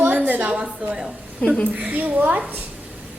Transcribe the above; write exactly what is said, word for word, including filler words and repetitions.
봤는데 나왔어요. You watch?